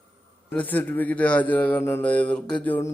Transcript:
Certificate ഹാജരാകാനുള്ള ഇവർക്ക് June.